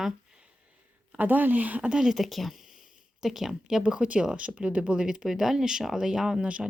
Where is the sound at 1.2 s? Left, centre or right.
Right.